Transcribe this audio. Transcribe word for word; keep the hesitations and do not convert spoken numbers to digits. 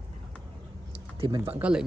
Thì mình vẫn có lựa.